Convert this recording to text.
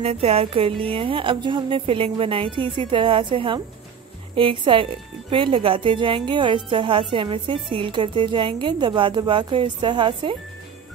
तैयार कर लिए हैं। अब जो हमने फिलिंग बनाई थी इसी तरह से हम एक साइड पे लगाते जाएंगे और इस तरह से हम इसे सील करते जाएंगे दबा दबा कर इस तरह से।